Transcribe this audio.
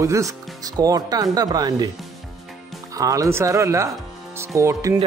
ഇത് സ്കോട്ടാണ് ബ്രാൻഡ്, ആള് നിസ്സാരമല്ല, സ്കോട്ടിന്റെ.